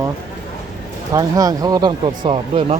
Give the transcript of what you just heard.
ทางห้างเขาก็ต้องตรวจสอบด้วยเนาะ